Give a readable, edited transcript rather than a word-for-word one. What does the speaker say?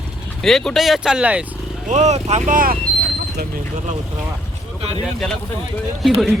हे कुठे यश चाललायस? हो, थांबा, मेंबरला उतरावा. त्याला कुठे?